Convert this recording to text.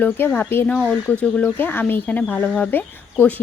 ভাপিয়ে নেওয়া ওলকচুগুলোকে আমি এখানে ভালোভাবে কষিয়ে।